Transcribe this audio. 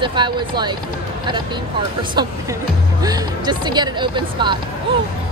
If I was like at a theme park or something, just to get an open spot.